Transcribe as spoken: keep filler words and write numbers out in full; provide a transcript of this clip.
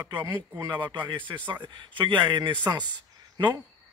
Bato ya Mukuna, bato ya Renaissance, soki ya Renaissance, non.